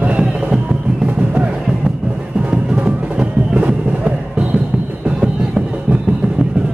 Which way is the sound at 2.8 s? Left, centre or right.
Right.